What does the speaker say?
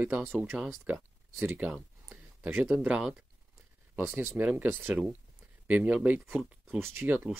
Součástka, si říkám. Takže ten drát vlastně směrem ke středu by měl být furt tlustší a tlustší.